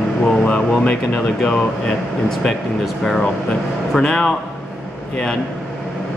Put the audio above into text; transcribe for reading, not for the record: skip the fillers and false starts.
We'll make another go at inspecting this barrel. But for now, yeah,